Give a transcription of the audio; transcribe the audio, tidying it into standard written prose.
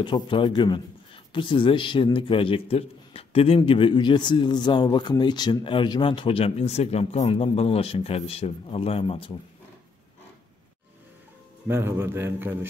Toprağa gömün. Bu size şirinlik verecektir. Dediğim gibi ücretsiz yıldızname bakımı için Ercüment Hocam Instagram kanalından bana ulaşın kardeşlerim. Allah'a emanet olun. Merhaba değerli kardeşlerim.